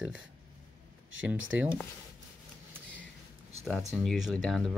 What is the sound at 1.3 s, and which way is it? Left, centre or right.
Speech, right.